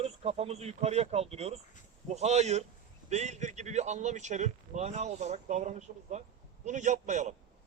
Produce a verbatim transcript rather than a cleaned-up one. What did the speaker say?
Kafamızı yukarıya kaldırıyoruz. Bu hayır, değildir gibi bir anlam içerir mana olarak davranışımızda. Bunu yapmayalım.